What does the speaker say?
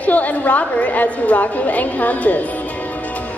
And Robert as Hiraku and Kantus.